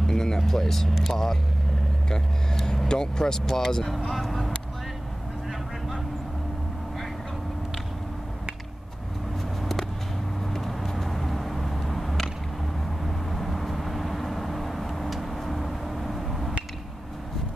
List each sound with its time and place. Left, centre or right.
0.0 s vehicle: centre
0.5 s speech: centre
2.9 s speech: left
4.1 s speech: centre
10.5 s vehicle: centre